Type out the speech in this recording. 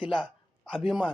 तिला अभिमान.